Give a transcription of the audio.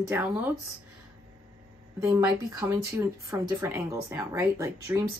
Downloads, they might be coming to you from different angles now, right? Like dream